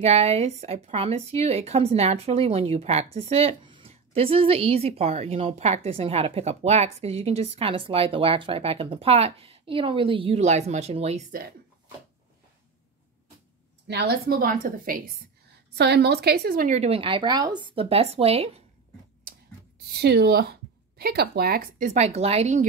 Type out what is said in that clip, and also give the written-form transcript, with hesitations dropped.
Guys, I promise you, it comes naturally when you practice it. This is the easy part, you know, practicing how to pick up wax, because you can just kind of slide the wax right back in the pot. You don't really utilize much and waste it. Now let's move on to the face. So in most cases, when you're doing eyebrows, the best way to pick up wax is by gliding